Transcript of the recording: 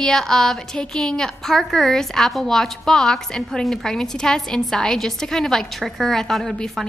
Of taking Parker's Apple Watch box and putting the pregnancy test inside just to kind of like trick her. I thought it would be funny.